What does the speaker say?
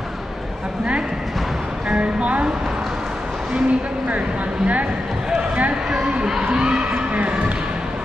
Up next, Aaron Hua, Jamie Goodford on deck, Jasper Lee, please prepare.